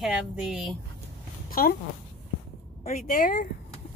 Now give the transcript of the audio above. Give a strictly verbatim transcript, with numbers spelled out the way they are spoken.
Have the pump right there.